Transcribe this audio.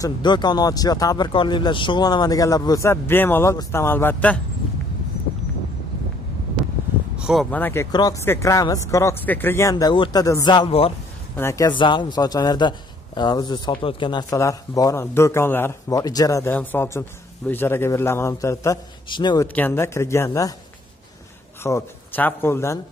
Do'kon ochish yo tadbirkorlik bilan shug'ullanaman deganlar bo'lsa, bemalol ko'rsataman albatta. Xo'p, mana aka Crocsga kiramiz. Crocsga kirganda o'rtada zal bor. Mana aka zal, misol uchun, bu yerda o'zi sotilayotgan narsalar bor, do'konlar bor, ijarada, misol uchun bu ijaraga beriladi mana bu tarafda. Shuni o'tganda, kirganda, xo'p, chap qo'ldan.